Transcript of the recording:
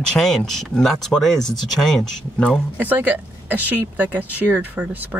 Change, and that's what it is. It's a change, you know? It's like a sheep that gets sheared for the spring.